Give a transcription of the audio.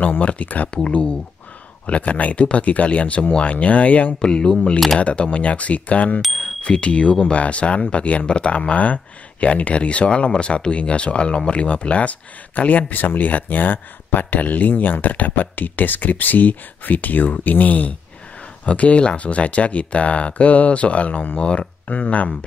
nomor 30. Oleh karena itu, bagi kalian semuanya yang belum melihat atau menyaksikan video pembahasan bagian pertama, yakni dari soal nomor 1 hingga soal nomor 15, kalian bisa melihatnya pada link yang terdapat di deskripsi video ini. Oke, langsung saja kita ke soal nomor 16.